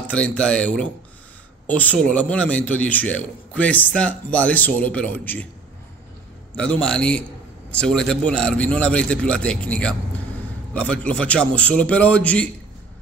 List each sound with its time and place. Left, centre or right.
0.0 s a man's voice: centre
6.5 s a man's voice: centre